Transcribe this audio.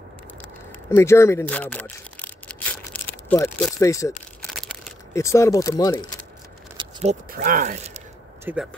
I mean, Jeremy didn't have much. But let's face it, it's not about the money. It's about the pride. Take that.